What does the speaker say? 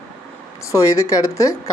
So இதுக்கு அடுத்து.